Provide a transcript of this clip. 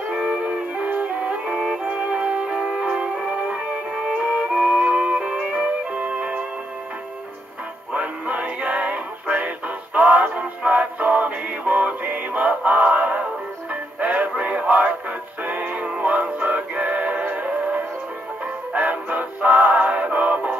When the Yanks raised the stars and stripes on Iwo Jima Isle, every heart could sing once again, and the sight of